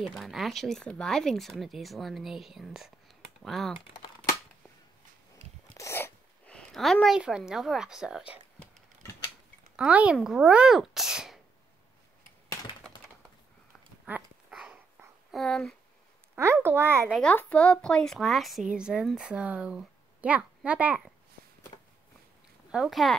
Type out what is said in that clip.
I'm actually surviving some of these eliminations. Wow. I'm ready for another episode. I am Groot! I'm glad I got third place last season, so yeah, not bad. Okay.